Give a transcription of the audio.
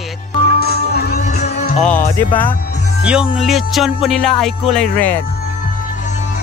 Oh, di ba? Yung lechon po nila ay kulay red.